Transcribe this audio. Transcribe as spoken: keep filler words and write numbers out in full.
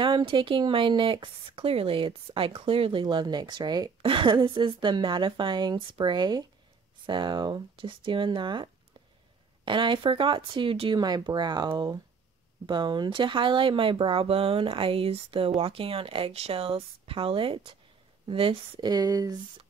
Now I'm taking my N Y X, clearly, it's I clearly love N Y X, right? This is the mattifying spray, so just doing that. And I forgot to do my brow bone. To highlight my brow bone, I used the Walking on Eggshells palette. This is